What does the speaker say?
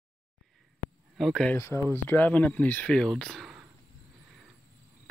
Okay, so I was driving up in these fields.